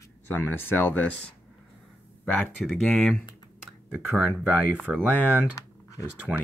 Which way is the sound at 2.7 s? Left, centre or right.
Centre.